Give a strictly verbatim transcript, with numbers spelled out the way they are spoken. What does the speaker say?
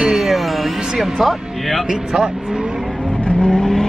You see him tuck? Yeah. He tucked.